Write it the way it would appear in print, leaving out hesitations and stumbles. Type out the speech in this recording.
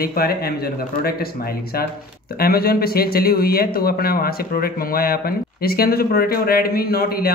देख पा रहे हैं अमेज़न का प्रोडक्ट है स्माइल के साथ। तो अमेज़न पे सेल चली हुई है तो अपना वहाँ से प्रोडक्ट मंगवाया अपन। इसके अंदर जो प्रोडक्ट है वो Redmi Note 11।